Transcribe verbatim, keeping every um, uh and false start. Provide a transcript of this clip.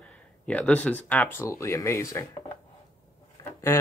Yeah, this is absolutely amazing.